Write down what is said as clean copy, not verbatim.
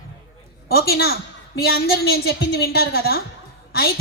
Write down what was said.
ఓకేనా? మీ అందరు నేను చెప్పింది వింటారు కదా? అయితే.